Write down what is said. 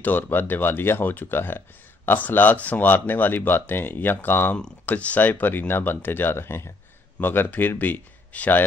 तौर पर दिवालिया हो चुका है। अखलाक संवारने वाली बातें या काम किस्सा परीना बनते जा रहे हैं, मगर फिर भी शायद।